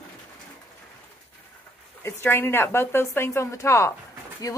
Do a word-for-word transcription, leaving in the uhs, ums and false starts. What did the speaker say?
It's draining out both those things on the top. You